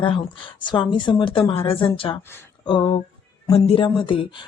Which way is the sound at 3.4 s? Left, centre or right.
Left.